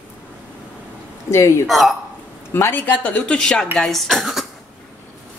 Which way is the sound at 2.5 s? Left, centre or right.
Left.